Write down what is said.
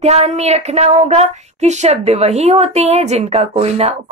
ध्यान में रखना होगा कि शब्द वही होते हैं जिनका कोई ना